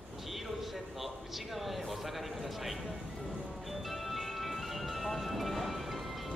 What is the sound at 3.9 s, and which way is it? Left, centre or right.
Music, centre.